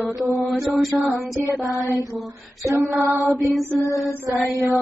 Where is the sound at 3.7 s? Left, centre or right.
Left.